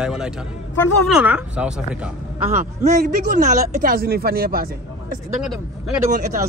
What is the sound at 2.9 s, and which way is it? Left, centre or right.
Speech, right.